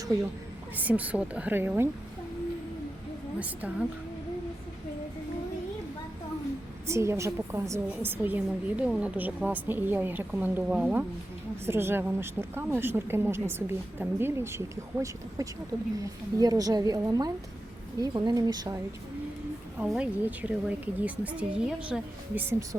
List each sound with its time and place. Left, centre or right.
0.8 s a woman's voice: centre
6.8 s a woman's voice: centre
19.8 s speech: centre